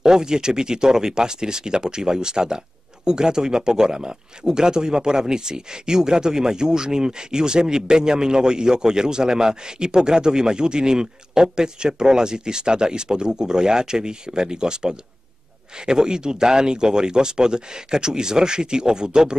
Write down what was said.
Ovdje će biti torovi pastirski da počivaju stada. U gradovima po gorama, u gradovima po ravnici, i u gradovima južnim, i u zemlji Benjaminovoj i oko Jeruzalema, i po gradovima Judinim, opet će prolaziti stada ispod ruku brojačevih, veli Gospod. Evo idu dani, govori Gospod, kad ću izvršiti ovu dobru